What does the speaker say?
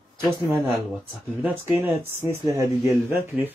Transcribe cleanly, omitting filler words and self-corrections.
تواصل معنا على الواتساب. البنات كاينه هاد السنيسله هادي ديال الفان كليف.